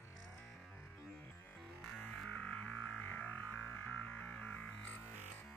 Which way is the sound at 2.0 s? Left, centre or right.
Centre.